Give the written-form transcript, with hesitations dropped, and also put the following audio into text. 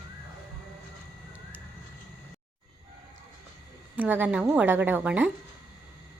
ಇವಾಗ ನಾವು ಒಳಗಡೆ ಹೋಗೋಣ.